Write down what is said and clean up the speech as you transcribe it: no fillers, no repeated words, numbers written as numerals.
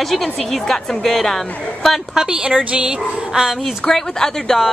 As you can see, he's got some good, fun puppy energy. He's great with other dogs.